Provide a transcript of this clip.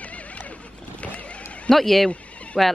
Not you. Well,